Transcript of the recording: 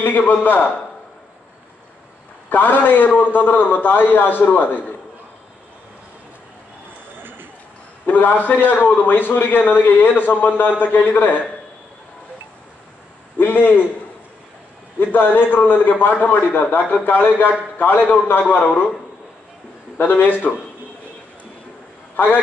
ಇಲ್ಲಿಗೆ ಬಂದ ಕಾರಣ ಏನು ಅಂತಂದ್ರೆ ನಮ್ಮ ತಾಯಿಯ ಆಶೀರ್ವಾದ ಇದು. ನಿಮಗೆ ಆಶ್ಚರ್ಯ ಆಗಬಹುದು, ಮೈಸೂರಿಗೆ ನನಗೆ ಏನು ಸಂಬಂಧ ಅಂತ ಕೇಳಿದ್ರೆ, ಇಲ್ಲಿ ಇದ್ದ ಅನೇಕರು ನನಗೆ ಪಾಠ ಮಾಡಿದ್ದಾರೆ. ಡಾಕ್ಟರ್ ಕಾಳೇಗೌಡ ನಾಗವಾರ್ ಅವರು ನನ್ನ ಮೇಷ್ಟ್ರು. ಹಾಗಾಗಿ.